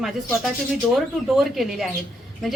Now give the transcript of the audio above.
माझे स्वतःचे मी door to door केलेले आहेत. म्हणजे.